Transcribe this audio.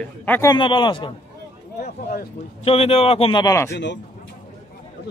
A como na balança, cara? O senhor vendeu a como na balança? 19.